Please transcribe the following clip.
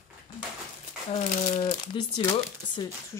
Des stylos, c'est toujours.